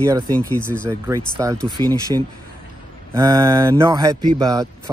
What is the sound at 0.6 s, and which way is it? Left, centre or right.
Speech, centre.